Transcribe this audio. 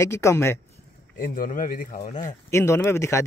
कि कम है? इन दोनों में भी दिखाओ ना। इन दोनों में भी दिखा।